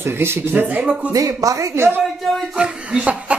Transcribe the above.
Richtig. Du sollst einmal kurz. Nee, mach ich nicht. Ja, aber ich.